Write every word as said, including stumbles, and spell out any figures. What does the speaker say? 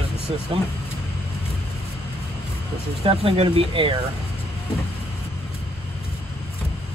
The system. Because there's definitely gonna be air.